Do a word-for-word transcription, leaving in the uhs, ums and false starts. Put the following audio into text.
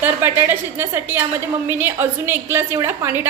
तर बटाटा शिजण्यासाठी यामध्ये मम्मीने अजून एक ग्लास एवढा पाणी.